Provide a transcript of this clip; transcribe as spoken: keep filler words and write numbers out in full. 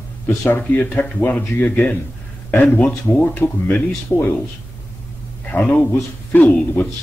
The Sarki attacked Warji again, and once more took many spoils. Kano was filled with.